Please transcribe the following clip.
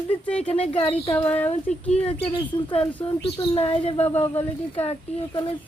দিচ্ছে এখানে গাড়ি থামায়। আমি বলছি কি হয়েছে রে সুলতান, সন্টু তো নাই রে বাবা। বলে কি কাকি ওখানে।